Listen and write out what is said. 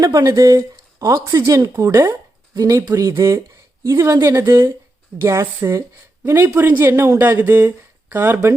என்ன பண்ணுது? ஆக்சிஜன் கூட வினை புரியுது. இது வந்து என்னது? கேஸு. வினை புரிஞ்சு என்ன உண்டாகுது? கார்பன்.